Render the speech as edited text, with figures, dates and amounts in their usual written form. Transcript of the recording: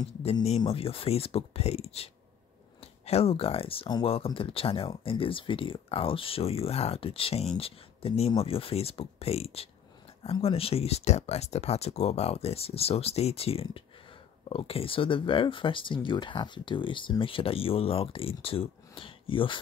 The name of your Facebook page. Hello guys, and welcome to the channel. In this video, I'll show you how to change the name of your Facebook page. I'm going to show you step by step how to go about this, so stay tuned. Okay, so the very first thing you would have to do is to make sure that you're logged into your